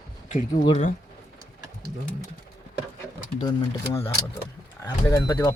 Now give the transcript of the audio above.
खिडकी उघड ना. 2 मिनटं, 2 मिनटं तुम्हाला दाखवतो. आणि आपले गणपती बाप्पा.